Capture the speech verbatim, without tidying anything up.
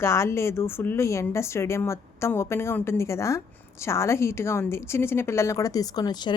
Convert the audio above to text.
గాలి లేదు, ఫుల్ ఎండ, స్టేడియం మొత్తం ఓపెన్గా ఉంటుంది కదా, చాలా హీట్గా ఉంది. చిన్న చిన్న పిల్లల్ని కూడా తీసుకొని వచ్చారు.